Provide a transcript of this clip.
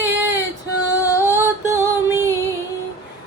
দিয়েছ তুমি।